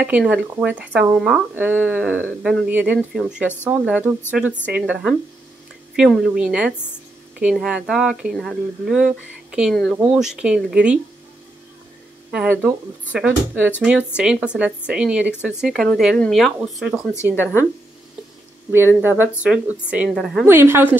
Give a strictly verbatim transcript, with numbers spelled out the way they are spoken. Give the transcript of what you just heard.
كاين هاد ال couettes حتى هما آه بانوا ليا دايرين فيهم شوية ال solde، هادو بتسعود وتسعين درهم، فيهم لوينات، كاين هذا، كاين هذا ال bleu، كاين الغوج، كاين ال gris. هادو تسعود ثمانية وتسعين فاصلة تسعين، هي ديك تسعة وتسعين، كانوا دايرين مية وتسعود وخمسين درهم، دايرين دابا تسعود وتسعين درهم. المهم حاولت.